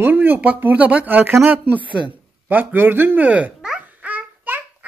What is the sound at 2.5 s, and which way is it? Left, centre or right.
Speech, right.